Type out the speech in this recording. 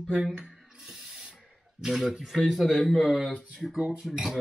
Penge. Men de fleste af dem, de skal gå til min.